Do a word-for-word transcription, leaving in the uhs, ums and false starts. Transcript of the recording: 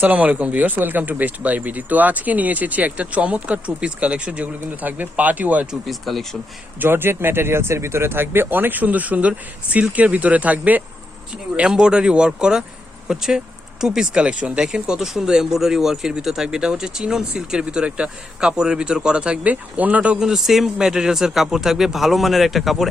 আসসালামু আলাইকুম viewers, welcome to Best Buy B D. তো আজকে নিয়ে এসেছি একটা চমৎকার two piece collection, যেগুলো কিন্তু থাকবে party wear two piece collection. Georgette ম্যাটেরিয়ালসের ভিতরে থাকবে, অনেক সুন্দর সুন্দর সিল্কের ভিতরে থাকবে, এমব্রয়ডারি ওয়ার্ক করা হচ্ছে two piece collection. দেখেন কত সুন্দর এমব্রয়ডারি ওয়ার্কের ভিতরে থাকবে। এটা হচ্ছে চিনন সিল্কের ভিতরে একটা কাপড়ের ভিতর করা থাকবে। অন্যটাও কিন্তু সেম ম্যাটেরিয়ালসের কাপড় থাকবে, ভালো মানের একটা কাপড়।